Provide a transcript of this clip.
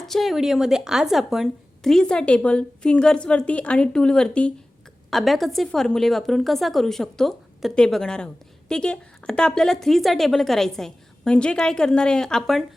आजच्या या व्हिडिओमध्ये आज आपण थ्रीचा टेबल फिंगर्सवरती आणि टूलवरती अबॅकसचे फॉर्म्युले वापरून कसा करू शकतो, तर ते बघणार आहोत. ठीक आहे. आता आपल्याला थ्रीचा टेबल करायचा आहे, म्हणजे काय करणार आहे आपण?